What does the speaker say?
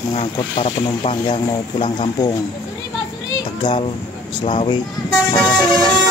Mengangkut para penumpang yang mau pulang kampung. Tegal, Slawi.